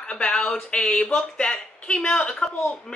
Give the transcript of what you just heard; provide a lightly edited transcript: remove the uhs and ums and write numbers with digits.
About a book that came out a couple,